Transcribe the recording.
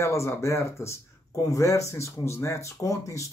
Abertas, conversem com os netos, contem histórias.